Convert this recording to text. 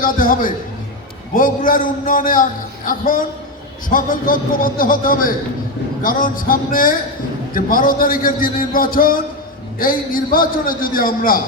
হবে। বগুড়ার উন্নয়নে এখন সকলকে ঐক্যবদ্ধ হতে হবে, কারণ সামনে যে 12 তারিখের যে নির্বাচন, এই নির্বাচনে যদি আমরা